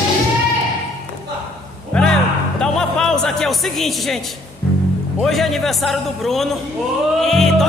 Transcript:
Pera aí, dá uma pausa aqui, é o seguinte, gente. Hoje é aniversário do Bruno e